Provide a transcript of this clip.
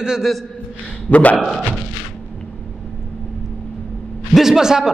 This, goodbye. This must happen.